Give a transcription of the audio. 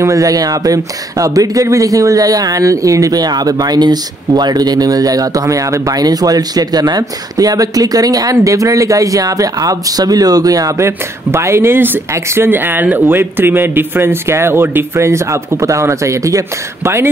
मिल जाएगा, यहाँ पे बिटगेट भी देखने को मिल जाएगा एंड एंड पे यहाँ पे बाइनेंस वॉलेट भी देखने को मिल जाएगा। तो हमें यहाँ पे Binance wallet select करना है, तो यहाँ पे क्लिक करेंगे। And definitely guys यहाँ पे आप सभी लोगों को यहाँ पे Binance exchange and Web3 में डिफरेंस क्या है वो डिफरेंस आपको पता होना चाहिए, ठीक है। बाइनेंस।